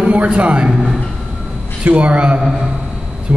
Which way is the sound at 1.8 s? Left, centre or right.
Right.